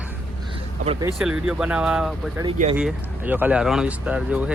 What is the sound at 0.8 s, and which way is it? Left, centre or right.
Speech, right.